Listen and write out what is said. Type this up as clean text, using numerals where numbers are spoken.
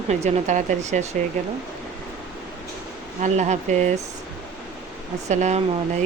এই জন্য তাড়াতাড়ি শেষ হয়ে গেল। আল্লাহ হাফেজ, আসসালামু আলাইকুম।